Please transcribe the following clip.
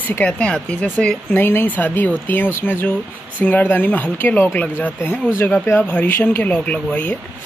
शिकायतें आती है, जैसे नई नई शादी होती हैं उसमें जो सिंगारदानी में हल्के लॉक लग जाते हैं, उस जगह पे आप हरिशन के लॉक लगवाइए।